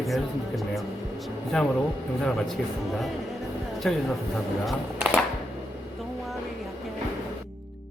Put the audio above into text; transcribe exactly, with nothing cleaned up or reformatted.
되셨으면 좋겠네요. 이상으로 영상을 마치겠습니다. 시청해주셔서 감사합니다. Don't worry, I get it.